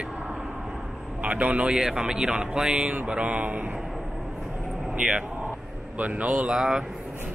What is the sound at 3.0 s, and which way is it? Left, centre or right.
Mantra, right.